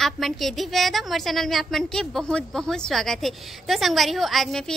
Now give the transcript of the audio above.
आप मन के दिव्या यादव, मोर चैनल में आप मन के बहुत बहुत स्वागत है। तो संगवारी हो, आज मैं फिर